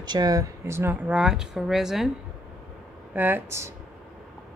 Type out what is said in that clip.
Is not right for resin, but.